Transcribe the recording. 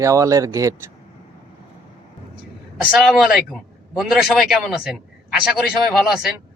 দেওয়ালের গেট। আসসালামু আলাইকুম বন্ধুরা, সবাই কেমন আছেন? আশা করি সবাই ভালো আছেন।